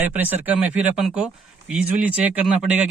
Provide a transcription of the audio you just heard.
Pressure कम है, फिर अपन को विजुअली चेक करना पड़ेगा।